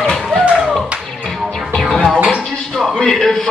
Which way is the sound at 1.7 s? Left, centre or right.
Centre.